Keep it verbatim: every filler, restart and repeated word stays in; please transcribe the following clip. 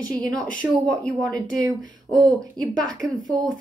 You're not sure what you want to do, or you're back and forth.